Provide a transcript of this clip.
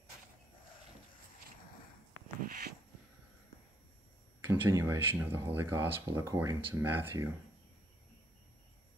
Continuation of the Holy Gospel according to Matthew.